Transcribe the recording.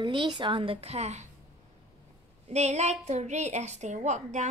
List on the car. They like to read as they walk down.